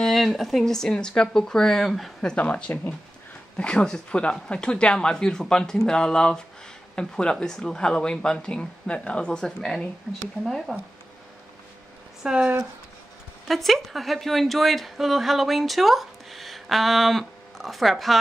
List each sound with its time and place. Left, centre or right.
0.0 s a woman's voice: centre
2.2 s a woman's voice: centre
12.2 s speech: centre
13.5 s a woman's voice: centre